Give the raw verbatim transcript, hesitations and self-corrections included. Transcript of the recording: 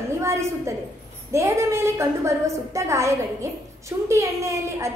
ನಿವಾರಿಸುತ್ತದೆ. ದೇಹದ ಮೇಲೆ ಕಂಡುಬರುವ ಸುಟ್ಟ ಗಾಯಗಳಿಗೆ ಶುಂಠಿ ಎಣ್ಣೆಯಲ್ಲಿ.